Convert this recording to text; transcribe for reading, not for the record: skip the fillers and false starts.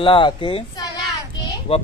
सलाके।